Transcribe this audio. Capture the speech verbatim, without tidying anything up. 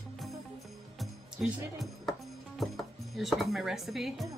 You're, you're just reading my recipe? Yeah.